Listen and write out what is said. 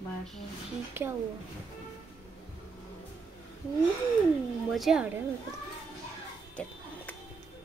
ये क्या हुआ? मजे आ रहे हैं मेरे को तो।